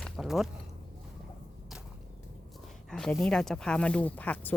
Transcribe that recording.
สับปะรด ค่ะเดี๋ยวนี้เราจะพามาดูผักสวน